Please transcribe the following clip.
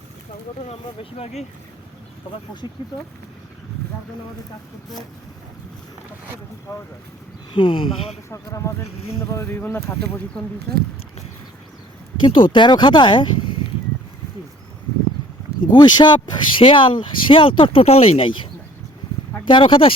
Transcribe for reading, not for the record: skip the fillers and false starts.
সংগঠন আমরা বেশিরভাগই সবাই প্রশিক্ষিত, যার জন্য আমাদের কাজ করতে সবচেয়ে বেশি সহজ হয়। বাংলাদেশ সরকার আমাদের বিভিন্নভাবে বিভিন্ন খাতে প্রশিক্ষণ দিয়েছে। কিন্তু 13 খাতায় গুইসাপ, শেয়াল, শেয়াল তো টোটালেই নাই। 13 খাতায়।